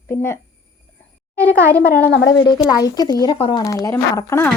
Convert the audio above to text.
പിന്നെ ഒരു കാര്യം പറയാനുള്ളത്, നമ്മുടെ വീഡിയോയ്ക്ക് ലൈക്ക് തീരെ കുറവാണ്, എല്ലാവരും മറക്കണതാണ്.